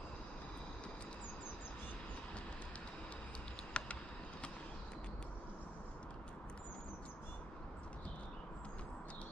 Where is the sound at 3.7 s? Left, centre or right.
Left.